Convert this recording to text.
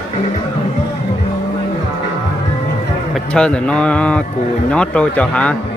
Qhov chaw ntawm no kuj nyob rau cov hav.